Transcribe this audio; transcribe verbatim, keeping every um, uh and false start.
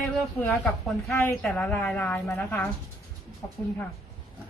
เอื้อเฟื้อกับคนไข้แต่ละรายรายมานะคะ ขอบคุณค่ะ